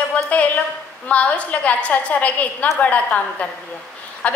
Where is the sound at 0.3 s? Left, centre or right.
Left.